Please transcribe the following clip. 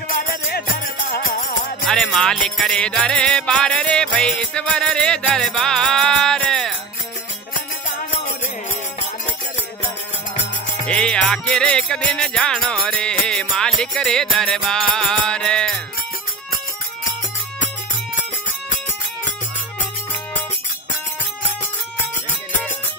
अरे मालिक रे दरबार रे भाई ईश्वर रे दरबार। ए आखिर एक दिन जानो रे मालिक रे दरबार।